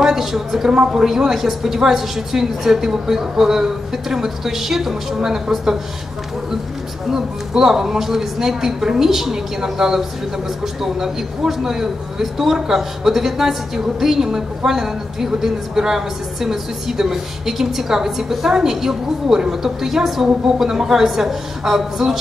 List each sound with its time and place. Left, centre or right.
0.0 s a woman's voice: centre
0.7 s speech: centre
1.0 s a man's voice: centre
7.1 s a man's voice: centre